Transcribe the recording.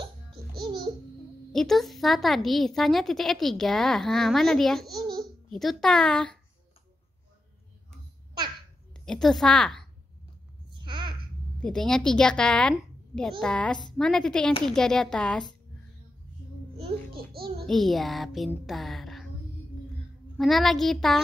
Ini. Itu sa tadi, sa-nya titiknya 3. Ha, mana dia? Ini. Itu ta. Ta. Itu sa. Sa. Titiknya 3 kan? Di atas. Mana titik yang 3 di atas? Ini. Iya, pintar. Mana lagi ta?